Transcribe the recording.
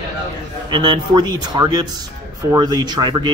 And then for the targets for the Tri-Brigade